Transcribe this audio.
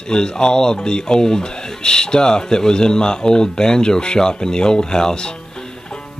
Is all of the old stuff that was in my old banjo shop in the old house.